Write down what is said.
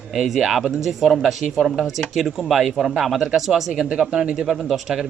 এই যে আবেদন যে ফর্মটা, সেই ফর্মটা হচ্ছে কীরকম বা এই ফর্মটা আমাদের কাছেও আছে, এখান থেকে আপনারা নিতে পারবেন 10 টাকার।